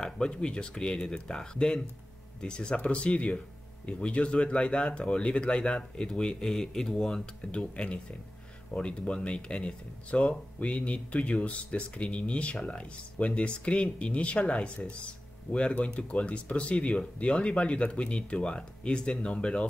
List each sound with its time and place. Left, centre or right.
0.0 s speech: centre